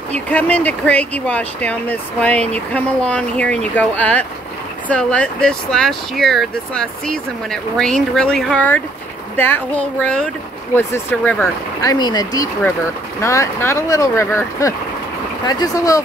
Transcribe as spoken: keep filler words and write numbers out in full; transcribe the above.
You come into Craigie Wash down this way, and you come along here and you go up. So let, this last year, this last season, when it rained really hard, that whole road was just a river. I mean a deep river, not, not a little river. Not just a little.